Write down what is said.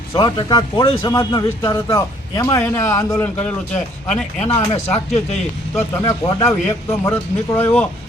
100% કોળી સમાજનો વિસ્તાર હતો, એમાં એને આ આંદોલન કરેલું છે અને એના અમે સાક્ષી થઈ. તો તમે ગોડાવ એક તો મરદ નીકળો એવો.